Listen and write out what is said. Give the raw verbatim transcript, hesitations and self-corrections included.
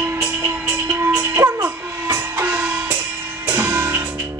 关啊！